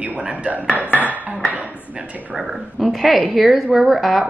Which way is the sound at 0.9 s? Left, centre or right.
Right.